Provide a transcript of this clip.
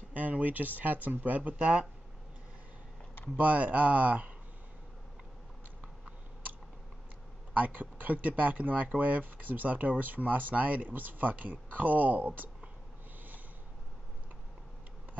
and we just had some bread with that. But I cooked it back in the microwave because it was leftovers from last night. It was fucking cold.